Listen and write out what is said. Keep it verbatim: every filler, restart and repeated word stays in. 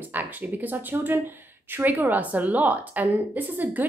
actually, because our children trigger us a lot, and this is a good